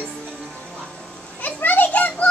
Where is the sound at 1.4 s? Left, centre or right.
Left.